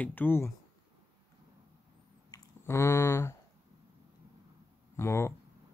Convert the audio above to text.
Tou. Mo.